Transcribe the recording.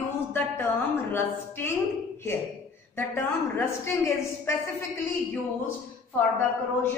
Use the term rusting here. The term rusting is specifically used for the corrosion.